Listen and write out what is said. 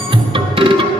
(no speech)